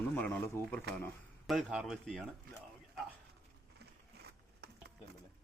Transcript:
ഒന്നും പറയണല്ലോ, സൂപ്പർ സാധനമാണ്. അത് ഹാർവെസ്റ്റ് ചെയ്യാണ്. ഇതുണ്ടല്ലേ?